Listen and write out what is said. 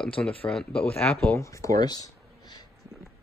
Buttons on the front, but with Apple, of course.